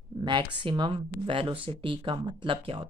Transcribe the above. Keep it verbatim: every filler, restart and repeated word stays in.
Maximum velocity का मतलब क्या होता है?